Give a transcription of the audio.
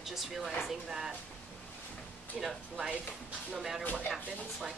Just realizing that, you know, life, no matter what happens, life